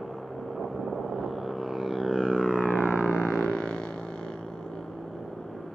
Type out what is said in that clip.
(no speech)